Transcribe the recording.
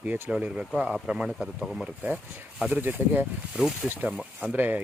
pH level ಇರಬೇಕು, ಆ ಪ್ರಮಾಣಕ್ಕೆ ಅದು ತೊಗೊಂಬರುತ್ತೆ. ಅದ್ರ ಜೊತೆಗೆ ರೂಟ್ ಸಿಸ್ಟಮ್ ಅಂದರೆ.